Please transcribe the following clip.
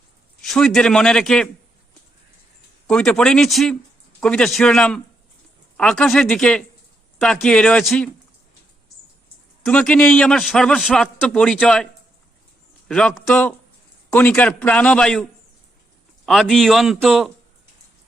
শহীদদের মনে রেখে কবিতা পড়ে নিচ্ছি। কবিতার শিরোনাম আকাশের দিকে তাকিয়ে রয়েছি। তোমাকে নিয়েই আমার সর্বস্ব আত্মপরিচয়, রক্ত কণিকার প্রাণবায়ু, আদি অন্ত।